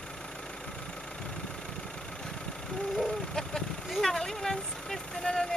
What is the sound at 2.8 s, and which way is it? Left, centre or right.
Chicken, centre.